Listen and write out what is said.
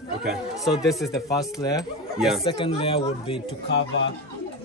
Okay. So this is the first layer. Yeah. The second layer would be to cover.